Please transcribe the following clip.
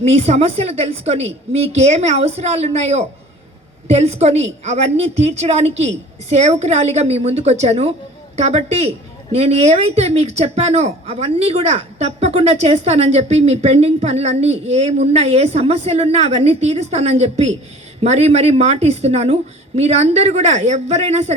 మీ సమస్యలు తెలుసుకొని, మీకేమి అవసరాలు ఉన్నాయో తెలుసుకొని అవన్నీ తీర్చడానికి సేవకురాలిగా మీ ముందుకు వచ్చాను. కాబట్టి నేను ఏవైతే మీకు చెప్పానో అవన్నీ కూడా తప్పకుండా చేస్తానని చెప్పి, మీ పెండింగ్ పనులన్నీ ఏమున్నా, ఏ సమస్యలున్నా అవన్నీ తీరుస్తానని చెప్పి మరీ మరీ మాట ఇస్తున్నాను. మీరందరూ కూడా ఎవరైనా సరే.